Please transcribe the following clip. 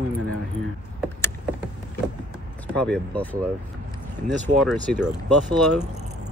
Swimming out here. It's probably a buffalo. In this water, it's either a buffalo.